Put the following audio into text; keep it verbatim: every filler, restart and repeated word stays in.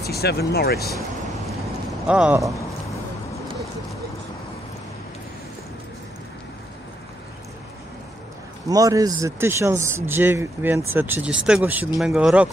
Seven Morris. O. Morris z tysiąc dziewięćset trzydziestego siódmego roku.